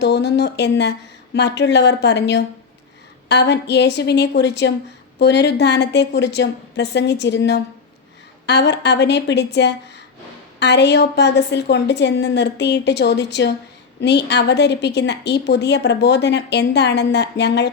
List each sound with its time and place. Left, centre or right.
0.0 s a woman's voice: left